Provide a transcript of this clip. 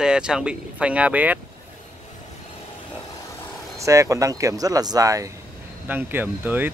Xe trang bị phanh ABS. Xe còn đăng kiểm rất là dài, đăng kiểm tới.